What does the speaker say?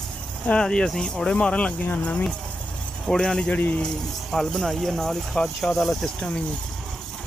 ایہہ جی اسیں اوڑے مارن لگے آں، نویں اوڑیاں والی جیہڑی ہل بنائی اے، نال ہی کھاد شاد والا سسٹم وی اے۔